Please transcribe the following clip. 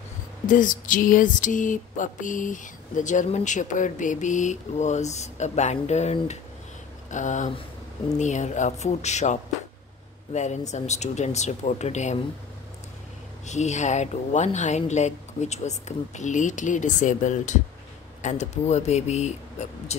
This GSD puppy, the German Shepherd baby, was abandoned near a food shop wherein some students reported him. He had one hind leg which was completely disabled, and the poor baby just